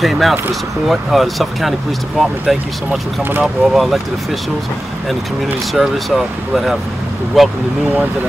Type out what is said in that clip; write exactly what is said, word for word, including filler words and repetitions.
Came out for the support. Uh, the Suffolk County Police Department, thank you so much for coming up. All of our elected officials and the community service, uh, people that have welcomed the new ones that